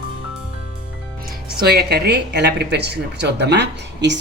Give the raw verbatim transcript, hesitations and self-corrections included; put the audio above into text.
Soya curry ఎలా prepare చేసుకున్నప్పుడు చూద్దామా. ఈ.